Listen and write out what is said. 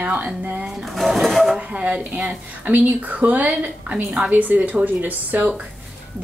Now, and then I'm gonna go ahead and, I mean, you could, I mean, obviously they told you to soak.